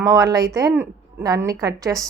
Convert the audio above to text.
అమ్మ వాళ్ళు అయితే అన్నీ కట్ చేస్తున్నారు.